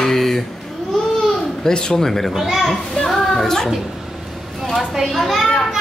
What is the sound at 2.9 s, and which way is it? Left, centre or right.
Music, centre.